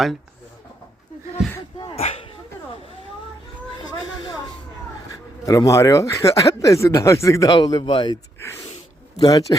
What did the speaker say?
Ти зараз впадеш. Що ти робиш? Давай на ножки. Ромаріо, а ти сюди завжди улыбається. Значить.